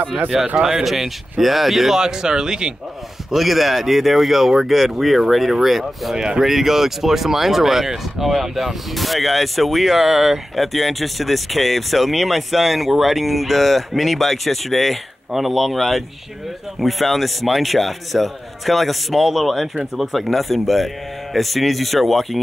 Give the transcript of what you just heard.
Yeah, tire change. Yeah, dude. Locks are leaking. Look at that, dude. There we go. We're good. We are ready to rip. Oh, yeah. Ready to go explore some mines or what? Oh, yeah, I'm down. All right, guys. So we are at the entrance to this cave. So me and my son were riding the mini bikes yesterday on a long ride. We found this mine shaft. So it's kind of like a small little entrance. It looks like nothing, but as soon as you start walking